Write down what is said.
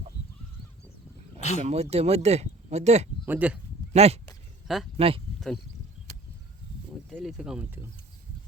আচ্ছা, মধ্যে মধ্যে মধ্যে। মধ্যে। নাই। হ্যাঁ? নাই। মধ্যে তো কাম হইতো।